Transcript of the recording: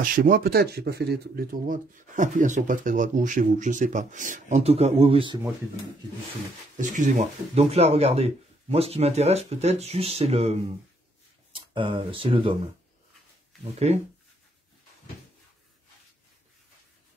Chez moi, peut-être, j'ai pas fait les tours droites. Ah oui, elles sont pas très droites. Ou chez vous, je sais pas. En tout cas, oui, c'est moi qui ai dû semer. Excusez-moi. Donc là, regardez. Moi, ce qui m'intéresse peut-être, juste, c'est le dôme. Ok.